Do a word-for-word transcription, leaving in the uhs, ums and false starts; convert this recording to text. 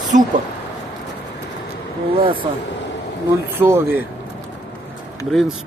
Супер. Колеса нульцові. Брінс.